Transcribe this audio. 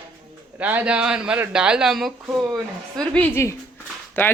રાધા, મારો ડાલા મખો ને સુરભીજી. તો.